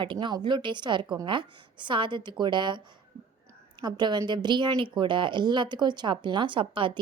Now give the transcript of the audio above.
மாட்டிங்க, அவ்வளோ டேஸ்ட்டாக இருக்குங்க. சாதத்து கூட, அப்புறம் வந்து பிரியாணி கூட, எல்லாத்துக்கும் சாப்பிட்லாம். சப்பாத்தி.